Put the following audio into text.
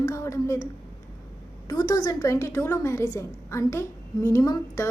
కావడం లేదు. 2022లో మ్యారేజ్ అయింది అంటే మినిమం.